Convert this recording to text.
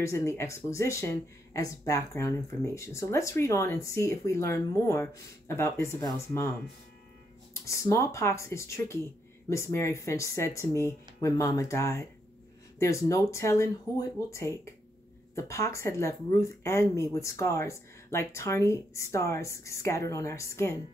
In the exposition as background information. So let's read on and see if we learn more about Isabel's mom. Smallpox is tricky, Miss Mary Finch said to me when Mama died. There's no telling who it will take. The pox had left Ruth and me with scars like tiny stars scattered on our skin.